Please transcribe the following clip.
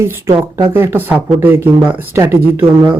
স্টকটাকে একটা সাপোর্টে কিংবা স্ট্র্যাটেজি তো আমরা